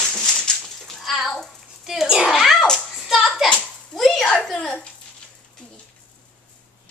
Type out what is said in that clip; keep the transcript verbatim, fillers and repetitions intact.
Ow. Dude. Yeah. Ow! Stop that! We are gonna be.